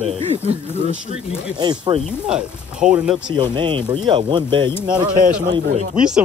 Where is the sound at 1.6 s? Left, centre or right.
Centre.